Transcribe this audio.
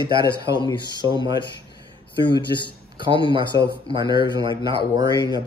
That has helped me so much through just calming myself, my nerves, and like not worrying.